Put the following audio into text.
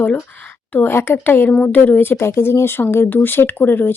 চলো, তো এক একটা এর মধ্যে রয়েছে প্যাকেজিংয়ের সঙ্গে দু সেট করে রয়েছে।